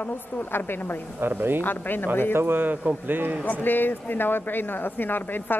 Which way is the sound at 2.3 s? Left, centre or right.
Right.